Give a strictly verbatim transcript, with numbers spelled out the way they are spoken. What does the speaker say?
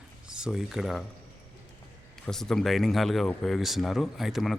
So ఇక్కడ ప్రస్తుతం dining హాల్గా ఉపయోగిస్తున్నారు. అయితే మనకు.